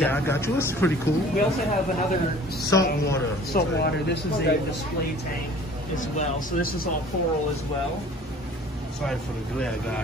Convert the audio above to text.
Yeah, I got you. It's pretty cool. We also have another saltwater. Saltwater. This is a display tank as well. So this is all coral as well. Sorry for the glare, guys.